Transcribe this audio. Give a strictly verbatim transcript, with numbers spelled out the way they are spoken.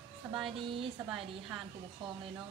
ສະບາຍດີ ສະບາຍດີທ່ານຜູ້ປົກຄອງ ແລະ ນ້